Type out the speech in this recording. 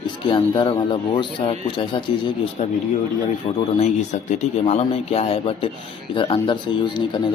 इसके अंदर मतलब बहुत सारा कुछ ऐसा चीज़ है कि उसका वीडियो वीडियो अभी फोटो वोटो नहीं खींच सकते, ठीक है। मालूम नहीं क्या है, बट इधर अंदर से यूज़ नहीं करने।